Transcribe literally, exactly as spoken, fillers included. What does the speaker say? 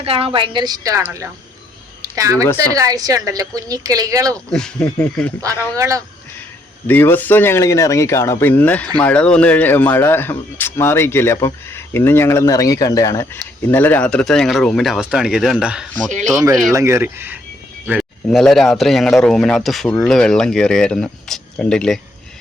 കാണാൻ ഭയങ്കര ഇഷ്ടമാണല്ലോ. രാവിലത്തെ ഒരു കാഴ്ച ഉണ്ടല്ലോ, കുഞ്ഞിക്കിളികളും പറവകളും. ദിവസവും ഞങ്ങളിങ്ങനെ ഇറങ്ങി കാണും. അപ്പോൾ ഇന്ന് മഴ തോന്നു കഴിഞ്ഞ മഴ മാറിയിരിക്കില്ലേ, അപ്പം ഇന്ന് ഞങ്ങളിന്ന് ഇറങ്ങി കണ്ടതാണ്. ഇന്നലെ രാത്രിത്തെ ഞങ്ങളുടെ റൂമിന്റെ അവസ്ഥ കാണിക്കുക. ഇത് കണ്ട, മൊത്തം വെള്ളം കയറി. ഇന്നലെ രാത്രി ഞങ്ങളുടെ റൂമിനകത്ത് ഫുള്ള് വെള്ളം കയറിയായിരുന്നു, കണ്ടില്ലേ?